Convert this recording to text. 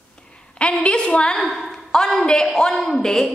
And this one, onde-onde.